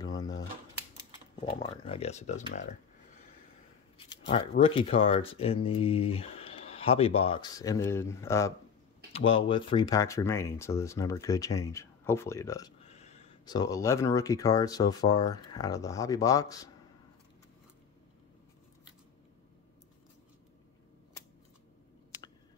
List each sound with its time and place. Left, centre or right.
0.0 s a sound: centre
1.3 s speech: centre
4.0 s speech: centre